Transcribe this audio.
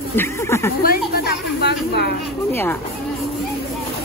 Mobile ba ta akong bag ba? Unya.